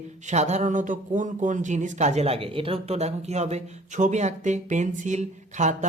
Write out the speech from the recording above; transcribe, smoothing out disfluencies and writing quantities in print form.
সাধারণত কোন কোন জিনিস কাজে লাগে? এটার উত্তর দেখো কি হবে, ছবি আঁকতে পেন্সিল, খাতা।